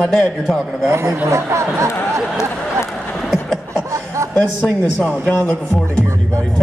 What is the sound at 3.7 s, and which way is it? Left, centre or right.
Chuckle, right.